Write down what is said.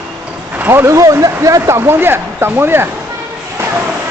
好，刘总，你来挡光电，挡光电。